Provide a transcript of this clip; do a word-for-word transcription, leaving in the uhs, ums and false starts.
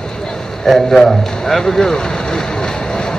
And uh, Have a good one.